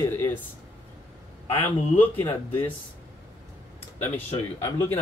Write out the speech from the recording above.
Is I am looking at this. Let me show you. I'm looking